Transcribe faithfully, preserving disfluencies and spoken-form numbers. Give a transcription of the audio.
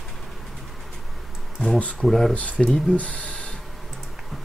Vamos curar os feridos.